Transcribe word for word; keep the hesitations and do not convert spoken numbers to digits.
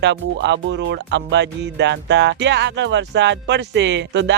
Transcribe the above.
Abu, Abu road, Ambaji, Danta, ત્યાં આગળ વરસાદ પડશે. તો.